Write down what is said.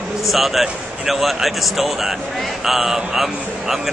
Saw that, you know what, I just stole that. I'm going